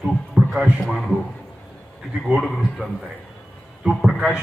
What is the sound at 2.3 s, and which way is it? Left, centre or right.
Speech, centre.